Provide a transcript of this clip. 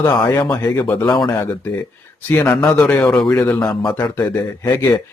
ಆಯಾಮ ಹೇಗೆ ಬದಲಾವಣೆ ಆಗುತ್ತೆ. CN Annadurai ಅವರ ವಿಡಿಯೋದಲ್ಲಿ ನಾನು ಮಾತಾಡ್ತಾ ಇದ್ದೆ, ಹೇಗೆ.